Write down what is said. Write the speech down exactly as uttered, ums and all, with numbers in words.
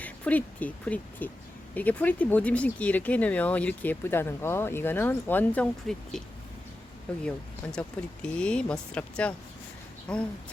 프리티, 프리티. 이렇게 프리티 모짐 심기 이렇게 해놓으면 이렇게 예쁘다는 거. 이거는 원종 프리티. 여기 여기 원종 프리티 멋스럽죠? 아유.